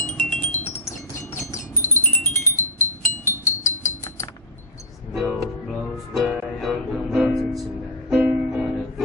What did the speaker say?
Snow blows by on the mountain tonight.